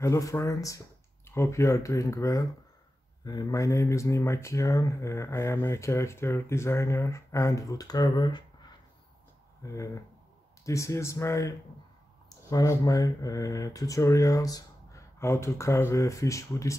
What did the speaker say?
Hello friends, hope you are doing well. My name is Nima Kian. I am a character designer and woodcarver. This is one of my tutorials how to carve a fish wood.